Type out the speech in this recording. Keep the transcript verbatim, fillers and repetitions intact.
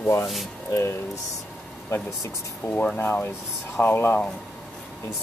One is like the sixty-four now is how long is.